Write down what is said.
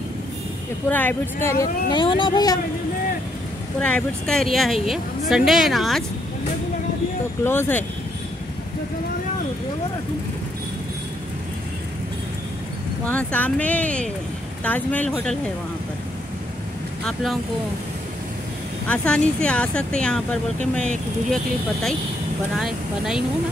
ये पूरा एबिड्स का एरिया नहीं होना भैया, पूरा एबिड्स का एरिया है ये। संडे है ना आज, तो क्लोज है। वहाँ सामने ताजमहल होटल है, वहाँ पर आप लोगों को आसानी से आ सकते हैं यहाँ पर बोल के मैं एक वीडियो क्लिप बनाई हूँ मैं।